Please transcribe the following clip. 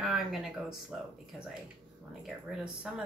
Now I'm gonna go slow because I want to get rid of some of